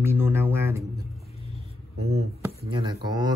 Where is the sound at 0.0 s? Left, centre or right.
Centre.